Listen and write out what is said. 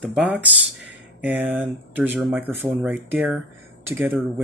The box, and there's your microphone right there, together